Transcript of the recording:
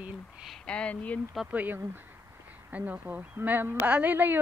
And yun pa po yung ano ko. Malayo.